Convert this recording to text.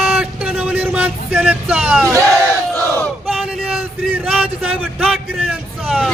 महाराष्ट्र नवनिर्माण सेनेचा, माननीय श्री राजसाहेब ठाकरे यांचा.